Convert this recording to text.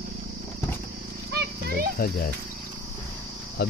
देखा जाए।